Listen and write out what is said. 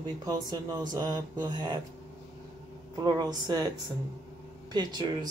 We'll be posting those up. We'll have floral sets and pictures.